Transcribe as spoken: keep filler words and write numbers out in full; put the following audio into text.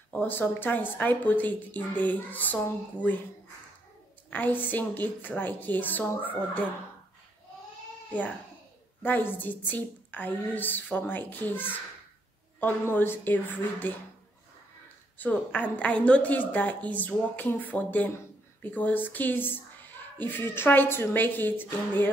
Or sometimes I put it in the song way. I sing it like a song for them. Yeah, that is the tip I use for my kids almost every day. So, and I noticed that it's working for them, because kids, if you try to make it in the